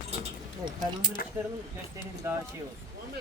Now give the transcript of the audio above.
Evet, pylonları çıkaralım, gösterelim, daha şey olsun.